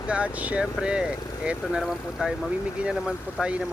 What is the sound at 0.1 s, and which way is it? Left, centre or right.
Speech, right.